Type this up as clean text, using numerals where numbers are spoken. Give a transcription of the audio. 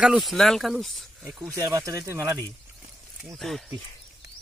কালুস নাল কালুস। এই কুচিয়ার বাচ্চাদের তুই মেলা দি উঁচু উঠতি।